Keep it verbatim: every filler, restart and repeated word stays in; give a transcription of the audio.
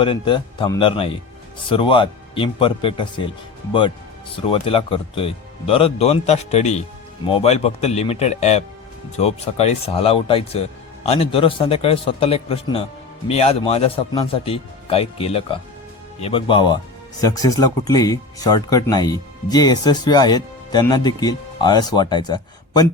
पर्यंत थांबणार नाही. सुरुवात इम्परफेक्ट असेल, बट सुरुवातीला करतोय. दररोज दोन तास स्टडी, मोबाईल फक्त लिमिटेड ॲप, झोप सकाळी सहाला उठायचं आणि दररोज संध्याकाळी स्वतःला एक प्रश्न, मी आज माझ्या स्वप्नांसाठी काय केलं का? हे बघ भावा, सक्सेसला कुठलीही शॉर्टकट नाही. जे यशस्वी आहेत त्यांना देखील आळस वाटायचा, पण.